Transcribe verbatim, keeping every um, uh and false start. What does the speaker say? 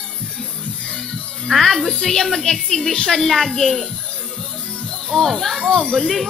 Ah, gusto niya mag-exhibition lagi. Oh, oh, galing.